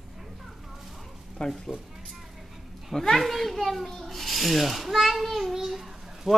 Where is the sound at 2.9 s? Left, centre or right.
Centre.